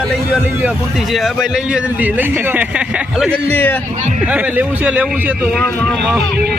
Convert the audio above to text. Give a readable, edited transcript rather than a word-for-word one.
લઈ લ્યો, લઈ લ્યો, કુર્તી છે. હા ભાઈ, લઈ લ્યો, જલ્દી લઈ લ્યો. હાલો જલ્દી. હા ભાઈ, લેવું છે, લેવું છે તો આમ આમ આમ.